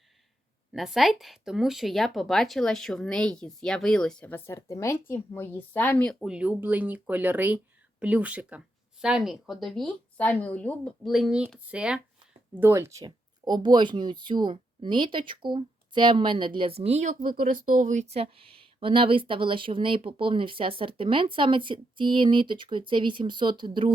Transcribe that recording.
На сайт, тому що я побачила, що в неї з'явилося в асортименті мої самі улюблені кольори плюшика. Самі ходові, самі улюблені — це Дольче. Обожнюю цю ниточку. Це в мене для змійок використовується. Вона виставила, що в неї поповнився асортимент саме цією ниточкою. Це 802.